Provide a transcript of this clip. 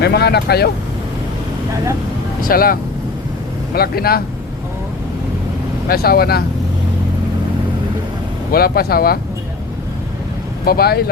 May mga anak kayo? Isa lang. Isa lang. Malaki na. Oo. May asawa na. Wala pa asawa? Wala. Babae.